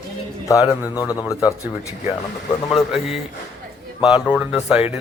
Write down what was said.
താഴെ നിന്നുകൊണ്ട് നമ്മൾ ചർച്ച് വീക്ഷിക്കുകയാണ്. ഇപ്പോൾ നമ്മൾ ഈ മാൾ റോഡിന്റെ സൈഡിൽ.